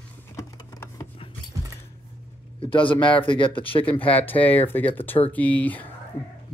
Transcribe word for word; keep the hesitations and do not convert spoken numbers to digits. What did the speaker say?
It doesn't matter if they get the chicken pate or if they get the turkey.